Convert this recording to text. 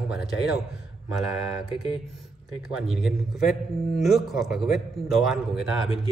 Không phải là cháy đâu, mà là cái các bạn nhìn cái vết nước hoặc là cái vết đồ ăn của người ta ở bên kia.